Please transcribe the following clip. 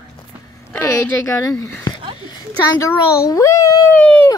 Hey, AJ got in. Time to roll. Whee!